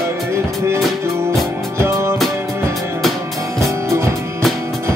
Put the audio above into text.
गए थे जो अनजाने में हम तुम।